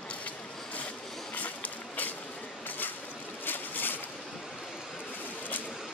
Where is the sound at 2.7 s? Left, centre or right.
Left.